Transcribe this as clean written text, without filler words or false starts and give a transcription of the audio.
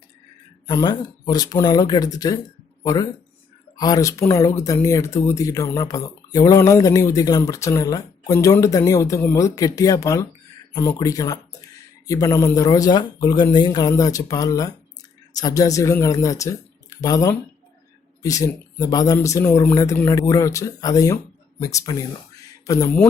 நம்ம ஒரு ஸ்பூன் அளவுக்கு எடுத்துகிட்டு ஒரு 6 ஸ்பூன் அளவுக்கு தண்ணியை எடுத்து ஊற்றிக்கிட்டோம்னா போதும். எவ்வளோ வேணாலும் தண்ணி ஊற்றிக்கலாம், பிரச்சனை இல்லை. கொஞ்சோண்டு தண்ணியை ஊற்றிக்கும் போது கெட்டியாக பால் நம்ம குடிக்கலாம். இப்போ நம்ம இந்த ரோஜா குல்கந்தையும் கலந்தாச்சு பாலில், சப்ஜா சீடும் கலந்தாச்சு, பாதாம் பிசின், இந்த பாதாம் பிசின் 1 மணி நேரத்துக்கு முன்னாடி ஊற வச்சு அதையும் மிக்ஸ் பண்ணிடணும். இப்போ இந்த 3